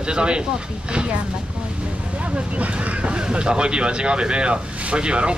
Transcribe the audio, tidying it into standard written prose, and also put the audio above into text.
这啥物？啊，火鸡丸先仔袂买啊，火鸡丸拢。